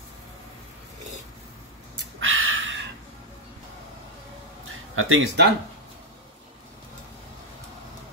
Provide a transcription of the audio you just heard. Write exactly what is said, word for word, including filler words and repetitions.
I think it's done.